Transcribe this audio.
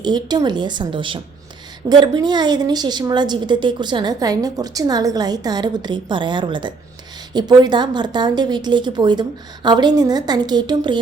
ഏറ്റവും വലിയ സന്തോഷം. ഗർഭിണിയായതിനു ശേഷമുള്ള ജീവിതത്തെക്കുറിച്ചാണ് കഴിഞ്ഞ കുറച്ച് നാളുകളായി താരപുത്രി പറയാറുള്ളത്. ഇപ്പോഴിതാ ഭർത്താവിന്റെ വീട്ടിലേക്ക് പോയതും അവിടെ നിന്ന് തനിക്ക് ഏറ്റവും പ്രിയ.